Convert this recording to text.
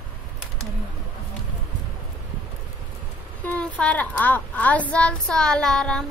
For us also alarm.